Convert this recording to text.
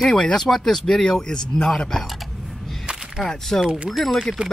Anyway, that's what this video is not about. All right, so we're going to look at the